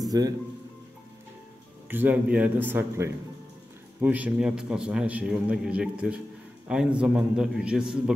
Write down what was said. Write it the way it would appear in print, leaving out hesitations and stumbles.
Güzel bir yerde saklayın. Bu işlemi yaptıktan sonra her şey yoluna girecektir. Aynı zamanda ücretsiz